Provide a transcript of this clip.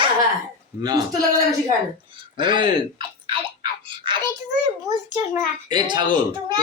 হ্যাঁ। না। সুস্থ লাগলে বেশি খায় না। এই। আরে, এটা তুমি বুঝছো না। এ ছাগল। তুমি।